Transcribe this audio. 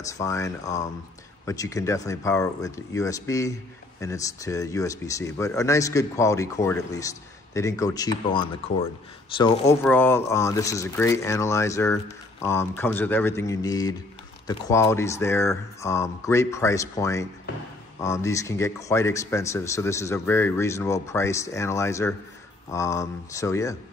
Fine. But you can definitely power it with USB, and it's to USB-C. But a nice, good quality cord at least. They didn't go cheapo on the cord. So overall, this is a great analyzer. Comes with everything you need. The quality's there. Great price point. These can get quite expensive, so this is a very reasonable priced analyzer. So yeah.